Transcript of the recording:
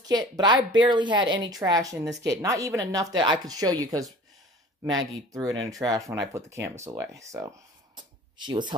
Kit, but I barely had any trash in this kit. Not even enough that I could show you because Maggie threw it in the trash when I put the canvas away. So she was